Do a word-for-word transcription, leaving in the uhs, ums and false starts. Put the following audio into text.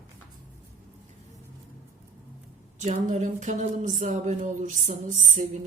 Canlarım, kanalımıza abone olursanız sevinirim.